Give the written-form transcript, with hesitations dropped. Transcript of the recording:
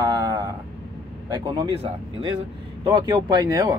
economizar, beleza? Então aqui é o painel, ó.